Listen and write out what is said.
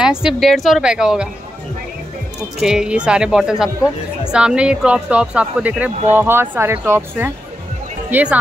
सिर्फ 150 रुपये का होगा। ओके, ये सारे बॉटल्स आपको सामने, ये क्रॉप टॉप्स आपको दिख रहे हैं, बहुत सारे टॉप्स हैं ये।